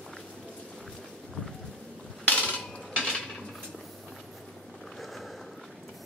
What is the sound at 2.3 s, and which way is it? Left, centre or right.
Cutlery, centre.